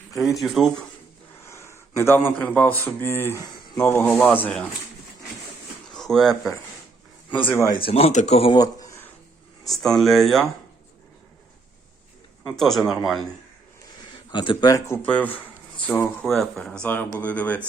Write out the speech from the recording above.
Привіт, Ютуб. Недавно придбав собі нового лазера. Хуепер називається. Мав такого от Станлея. Ну, теж нормальний. А тепер купив цього Хуепера. Зараз буду дивитися.